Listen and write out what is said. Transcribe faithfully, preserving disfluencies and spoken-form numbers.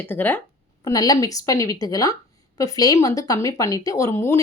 சேர்த்துக்கிறேன். இப்போ நல்லா மிக்ஸ் பண்ணி விட்டுக்கலாம். இப்போ ஃப்ளேம் வந்து கம்மி பண்ணிவிட்டு ஒரு மூணு.